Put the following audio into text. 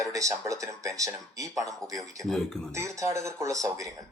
ശമ്പളത്തിനും പെൻഷനും ഈ പണം ഉപയോഗിക്കുന്നു. ഉപയോഗിക്കുന്നുണ്ട്. തീർത്ഥാടകർക്കുള്ള സൗകര്യങ്ങൾ.